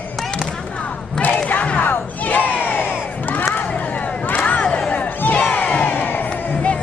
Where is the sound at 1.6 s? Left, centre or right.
Left.